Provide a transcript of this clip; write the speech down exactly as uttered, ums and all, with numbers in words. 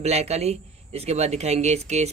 Black वाली। इसके बाद दिखाएंगे इसके।